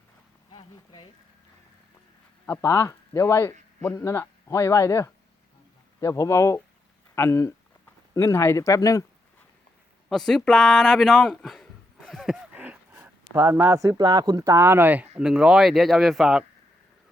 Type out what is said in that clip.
อ่ะป๋าเดี๋ยวไว้บนนั่นน่ะห้อยไว้เด้อ เดี๋ยวผมเอา อัน เงินให้แป๊บนึง มาซื้อปลานะพี่น้อง ผ่านมาซื้อปลาคุณตาหน่อย100เดี๋ยวจะเอาไปฝาก